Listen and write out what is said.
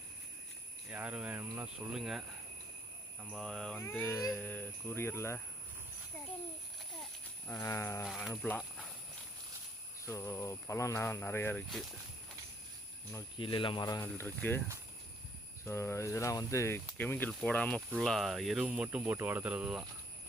யார் வேணும்னா சொல்லுங்கள், நம்ம வந்து கூரியரில் அனுப்பலாம். ஸோ பழம் நிறையா இருக்குது. இன்னும் கீழே மரங்கள் இருக்குது. ஸோ இதெல்லாம் வந்து கெமிக்கல் போடாமல் ஃபுல்லாக எருவு மட்டும் போட்டு வளர்த்துறது தான்.